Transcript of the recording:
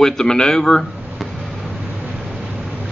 With the maneuver.